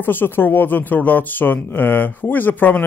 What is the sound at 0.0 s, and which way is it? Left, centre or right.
Speech, left.